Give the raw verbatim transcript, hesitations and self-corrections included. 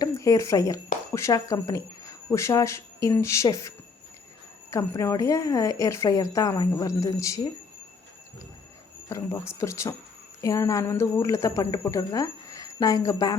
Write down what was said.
Air fryer Usha company, Usha InChef கம்பெனியோடைய ஏர் fryer தான் வாங்கி வந்துருந்துச்சி. அப்புறம் பாக்ஸ் பிரித்தோம். ஏன்னா நான் வந்து ஊரில் தான் பண்டு போட்டிருந்தேன். நான் இங்கே பேங்.